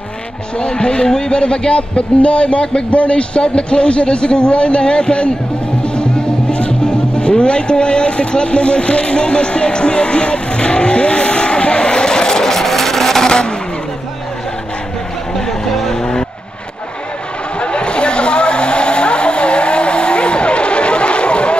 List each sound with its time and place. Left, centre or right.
0.6 s speech: left
1.4 s a man's voice: left
5.9 s music: left
12.4 s vehicle: centre
13.3 s vehicle: left
15.9 s vehicle: left
17.6 s vehicle: left